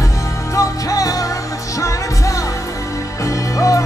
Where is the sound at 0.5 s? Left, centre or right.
Left.